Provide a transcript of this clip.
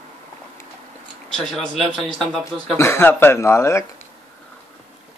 Sześć razy lepsza niż tamta truskawkowa. Na pewno, ale tak.